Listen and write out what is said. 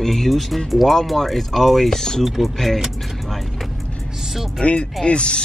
In Houston, Walmart is always super packed. Like, super packed. It's